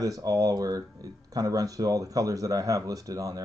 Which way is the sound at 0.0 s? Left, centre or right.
Right.